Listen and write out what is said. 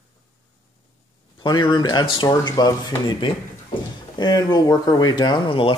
Plenty of room to add storage above if you need be. And we'll work our way down on the left.